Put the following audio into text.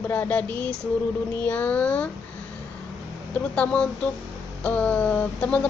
Berada di seluruh dunia, terutama untuk teman-teman.